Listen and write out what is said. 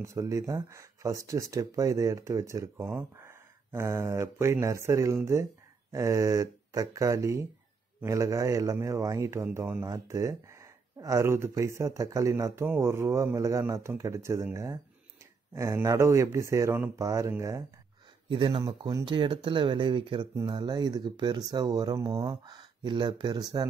சொல்லி தான் ஃபஸ்ட்டு ஸ்டெப்பாக இதை எடுத்து வச்சுருக்கோம். போய் நர்சரியிலேருந்து தக்காளி மிளகாய் எல்லாமே வாங்கிட்டு வந்தோம். நாற்று 60 பைசா தக்காளி நாற்றும் 1 ரூபா மிளகாய் நாற்றும் கிடச்சதுங்க. நடவு எப்படி செய்கிறோன்னு பாருங்கள். இதை நம்ம கொஞ்சம் இடத்துல விளைவிக்கிறதுனால இதுக்கு பெருசாக உரமோ இல்லை பெருசாக.